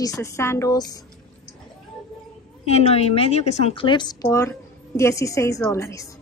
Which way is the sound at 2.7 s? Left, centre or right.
Left.